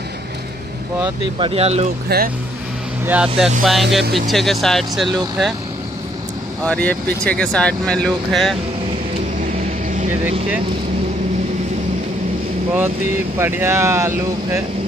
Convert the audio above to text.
बहुत ही बढ़िया लुक है। ये आप देख पाएंगे पीछे के साइड से लुक है और ये पीछे के साइड में लुक है। ये देखिए बहुत ही बढ़िया लुक है।